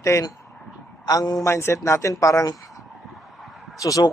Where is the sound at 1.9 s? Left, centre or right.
Left.